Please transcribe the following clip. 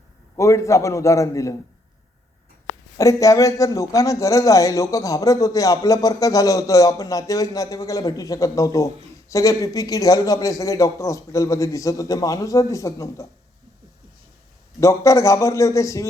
कोविडचं आपण उदाहरण दिलं. अरे, त्यावेळेस जर लोकांना गरज आहे, लोक घाबरत होते, आपलं परकं झालं होतं, आपण नातेवाईकाला भेटू शकत नव्हतो, सगळे पीपी किट घालून आपले सगळे डॉक्टर हॉस्पिटलमध्ये दिसत होते, माणूसच दिसत नव्हता. डॉक्टर घाबरले होते, सिव्हिल.